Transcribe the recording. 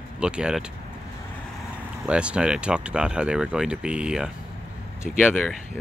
Look at it. Last night I talked about how they were going to be together.